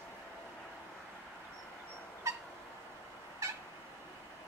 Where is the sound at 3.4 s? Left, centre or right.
Right.